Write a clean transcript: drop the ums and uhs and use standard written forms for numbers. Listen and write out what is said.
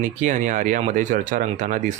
निकी आणि आर्यामध्ये चर्चा रंगताना दिसली.